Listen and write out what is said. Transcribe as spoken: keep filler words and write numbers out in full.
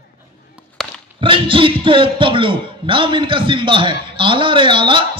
रंजीत को बबलू, नाम इनका सिम्बा है, आला रे आला।